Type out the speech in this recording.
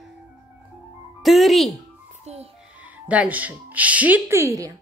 Три. Дальше. Четыре.